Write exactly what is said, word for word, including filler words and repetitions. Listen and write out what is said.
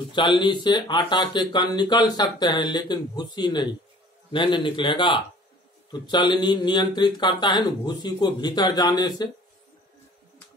चलनी से आटा के कण निकल सकते हैं लेकिन भूसी नहीं नहीं नहीं निकलेगा। तो चलनी नियंत्रित करता है ना भूसी को भीतर जाने से।